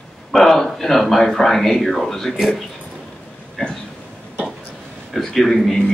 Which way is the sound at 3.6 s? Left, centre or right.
Centre.